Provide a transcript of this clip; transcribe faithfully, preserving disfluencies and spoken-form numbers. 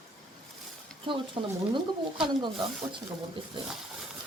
겨울초는 먹는 거 보고 가는 건가 꽃인가 모르겠어요.